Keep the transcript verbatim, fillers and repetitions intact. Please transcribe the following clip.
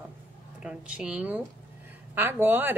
Prontinho. Agora,